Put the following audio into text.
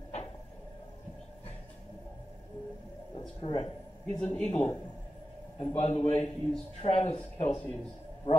That's correct. He's an eagle. And by the way, he's Travis Kelce's brother.